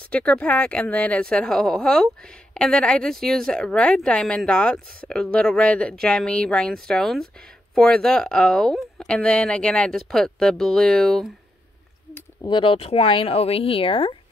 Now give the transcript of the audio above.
Sticker pack, and then it said ho ho ho. And then I just used red diamond dots, little red gemmy rhinestones for the O. And then again, I just put the blue little twine over here.